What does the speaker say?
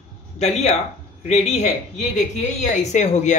दलिया रेडी है। ये देखिए, ये ऐसे हो गया।